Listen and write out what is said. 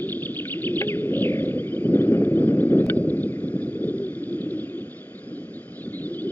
(no speech)